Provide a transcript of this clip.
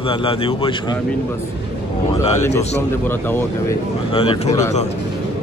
الله دې وبخښي. آمین. بس الله عالم اسلام دې پورا دوا کوي. الله دې ټولو ته.